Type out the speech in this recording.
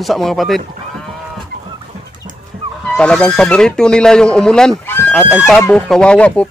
Mga kapatid. Talagang paborito nila yung umulan at ang pabo, kawawa po.